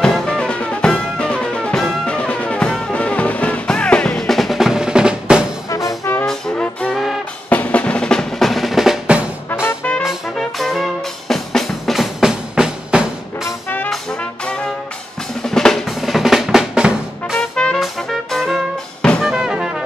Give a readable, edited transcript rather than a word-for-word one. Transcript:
(no speech)